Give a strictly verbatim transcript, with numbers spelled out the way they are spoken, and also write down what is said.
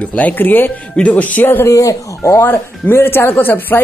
Video को like करिए, video को शेयर करिए और मेरे चैनल को सब्सक्राइब।